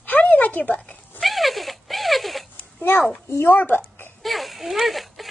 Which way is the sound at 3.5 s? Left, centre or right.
Left.